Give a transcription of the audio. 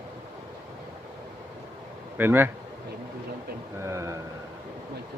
เป็นไหม เป็นดูแล้วเป็น เออ ไม่